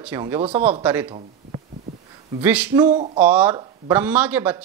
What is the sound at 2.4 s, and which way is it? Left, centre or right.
Speech, centre.